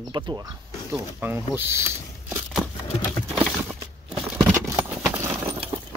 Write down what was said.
Pa to ah. Ito, pang hose.